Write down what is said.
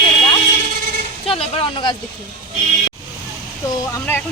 গাছ। চলো এবার অন্য গাছ দেখি। তো আমরা এখন